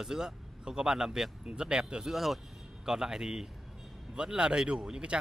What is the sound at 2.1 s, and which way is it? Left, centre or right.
Speech, centre.